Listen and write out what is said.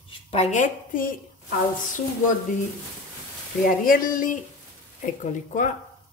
Spaghetti al sugo di friarielli, eccoli qua.